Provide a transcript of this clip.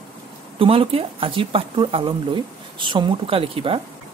তোমালোকে আজিৰ পাঠটোৰ আলম লৈ চমু টোকা লিখিবা।